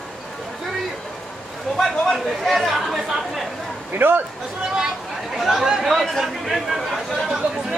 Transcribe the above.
Vinod.